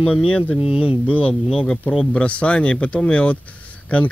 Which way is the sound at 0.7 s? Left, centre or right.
Right.